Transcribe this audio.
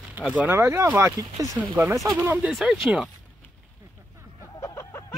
Agora nós vai gravar aqui, agora nós sabemos o nome dele certinho, ó.